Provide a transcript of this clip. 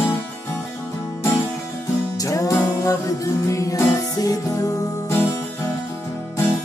जाओ अब दुनिया से दूर।